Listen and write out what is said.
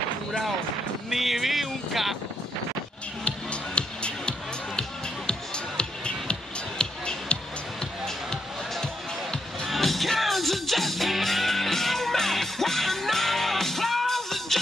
Jurado, ni vi un carro.